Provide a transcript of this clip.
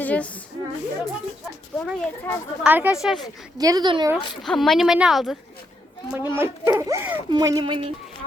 Bana yeter. Arkadaşlar, geri dönüyoruz. Ha, mani mani aldı. Money money. Money money.